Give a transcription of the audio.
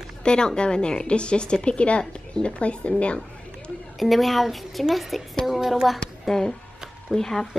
They don't go in there. It's just to pick it up and to place them down. And then we have gymnastics in a little while. So we have